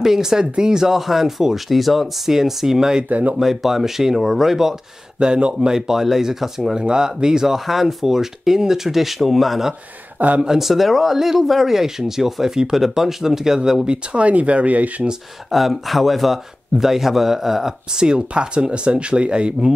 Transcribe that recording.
Being said, these are hand forged. These aren't CNC made. They're not made by a machine or a robot. They're not made by laser cutting or anything like that. These are hand forged in the traditional manner. And so there are little variations. If you put a bunch of them together, there will be tiny variations. However, they have a sealed pattern, essentially a